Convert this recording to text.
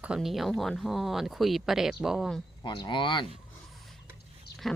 ข้าวเหนียวฮ้อนๆ คุยปลาแดกบอง ฮ้อนๆ